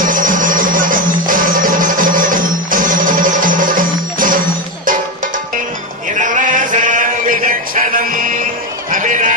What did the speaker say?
విచక్షణం.